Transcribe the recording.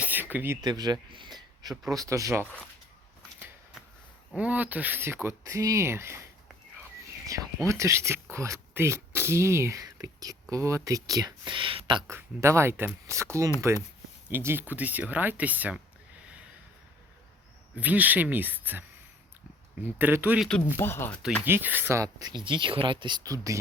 Ці квіти вже, що просто жах. От ж ці коти. От ж ці котики. Такі котики. Так, давайте з клумби. Ідіть кудись грайтеся. В інше місце. Територій тут багато. Ідіть в сад, ідіть грайтесь туди.